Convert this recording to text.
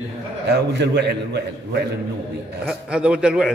ولد الوعل النوبي. هذا ولد الوعل.